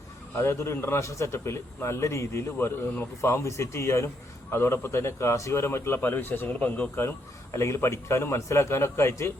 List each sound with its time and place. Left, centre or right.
0.3 s a man's voice: left
3.2 s a man's voice: left
7.5 s a man's voice: left